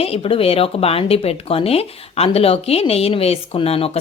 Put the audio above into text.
ఇప్పుడు వేరొక బాండి పెట్టుకొని అందులోకి నెయ్యిని వేసుకున్నాను. ఒక